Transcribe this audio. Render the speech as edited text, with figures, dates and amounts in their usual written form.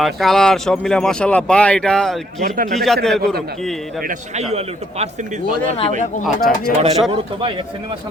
Colour সব মিলে মাশাআল্লাহ। ভাই, এটা কি জাতের গরু? কি এটা? এটা শাহিওয়াল, একটু পার্সেন্টেজ ভালো আর কি ভাই। আচ্ছা, দর্শক গরু তো ভাই এক।